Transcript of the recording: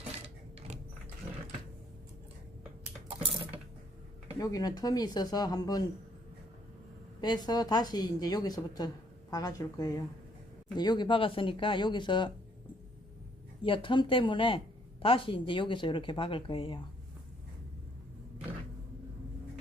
여기는 틈이 있어서 한번 빼서 다시 이제 여기서부터 박아줄 거예요. 이제 여기 박았으니까 여기서 이 틈 때문에 다시 이제 여기서 이렇게 박을 거예요.